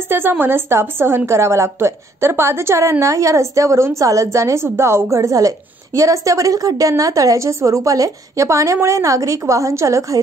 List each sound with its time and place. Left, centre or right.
0.1 s a woman's voice: right